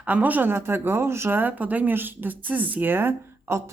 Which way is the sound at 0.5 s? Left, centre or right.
Right.